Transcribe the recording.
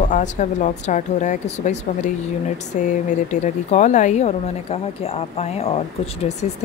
आज का vlog start हो रहा है कि सुबह सुबह मेरे यूनिट से मेरे टेलर की कॉल आई और उन्होंने कहा कि आप आएँ और कुछ ड्रेसेस थे।